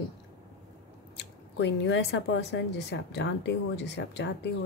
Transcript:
कोई न्यू ऐसा पर्सन जिसे आप जानते हो, जिसे आप चाहते हो।